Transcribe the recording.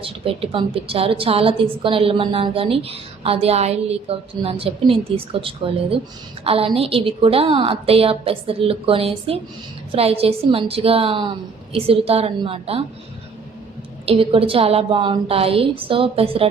పెట్టి పంపించారు. చాలా తీసుకొని వెళ్ళమన్నాను కానీ అది ఆయిల్ లీక్ అవుతుందని చెప్పి నేను తీసుకొచ్చుకోలేదు. అలానే ఇవి కూడా అత్తయ్య పెసర్లు కొనేసి ఫ్రై చేసి మంచిగా ఇసురుతారనమాట. ఇవి కూడా చాలా బాగుంటాయి. సో పెసరట్లు.